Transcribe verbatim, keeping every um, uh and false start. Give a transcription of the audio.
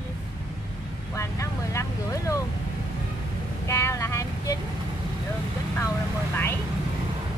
Hoành nó mười lăm rưỡi luôn. Cao là hai mươi chín, đường kính bầu là mười bảy.